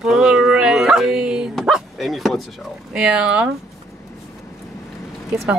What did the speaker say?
Rain. Amy freut sich auch. Ja. Jetzt mal.